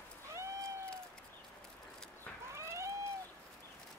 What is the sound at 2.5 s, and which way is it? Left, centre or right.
Cat, right.